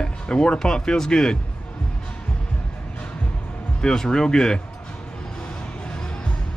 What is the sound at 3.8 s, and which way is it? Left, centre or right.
Speech, centre.